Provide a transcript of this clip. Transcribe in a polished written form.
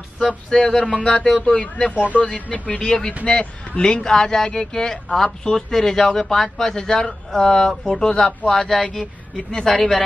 WhatsApp से अगर मंगाते हो तो इतने फोटोज, इतनी पीडीएफ, इतने लिंक आ जाएंगे कि आप सोचते रह जाओगे। 5-5 हजार फोटोज आपको आ जाएगी, इतनी सारी।